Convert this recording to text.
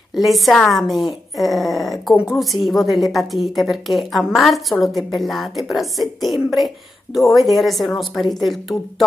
L'esame conclusivo dell'epatite, perché a marzo l'ho debellate, però a settembre devo vedere se erano sparite il tutto.